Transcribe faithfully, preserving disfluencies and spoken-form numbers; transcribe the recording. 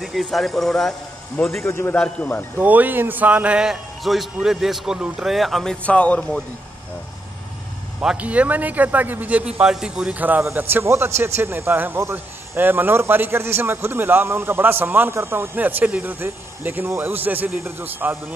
के इशारे पर हो रहा है, मोदी को जिम्मेदार क्यों मानते हैं? दो ही इंसान है जो इस पूरे देश को लूट रहे हैं, अमित शाह और मोदी। हाँ। बाकी ये मैं नहीं कहता कि बीजेपी पार्टी पूरी खराब है, अच्छे बहुत अच्छे अच्छे नेता हैं, बहुत मनोहर पर्रिकर जी से मैं खुद मिला, मैं उनका बड़ा सम्मान करता हूँ, इतने अच्छे लीडर थे, लेकिन वो उस जैसे लीडर जो आज दुनिया।